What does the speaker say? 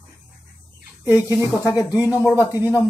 এইখিনি কথাকে 2 নম্বৰ বা 3 নম্বৰ।